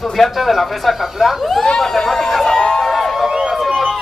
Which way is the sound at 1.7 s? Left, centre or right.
Centre.